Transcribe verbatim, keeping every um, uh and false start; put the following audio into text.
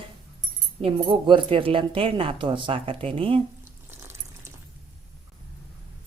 ನಿಮಗೂ ಗೊತ್ತಿರಲಿ ಅಂತೇಳಿ ನಾ ತೋರ್ಸಾಕತ್ತೀನಿ.